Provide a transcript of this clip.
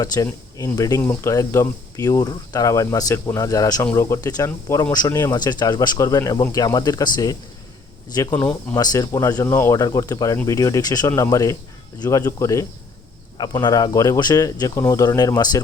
পাচ্ছেন ইনব্রিডিং মুক্ত একদম পিওর তারাবাইম মাছের পোনা। যারা সংগ্রহ করতে চান, পরামর্শ নিয়ে মাছের চাষবাস করবেন এবং কি আমাদের কাছে যে কোনো মাছের পোনার জন্য অর্ডার করতে পারেন। ভিডিও ডিসক্রিপশন নাম্বারে যোগাযোগ করে আপনারা ঘরে বসে যে কোনো ধরনের মাছের।